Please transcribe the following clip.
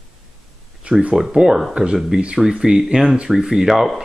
3-foot board, because it'd be 3 feet in, 3 feet out,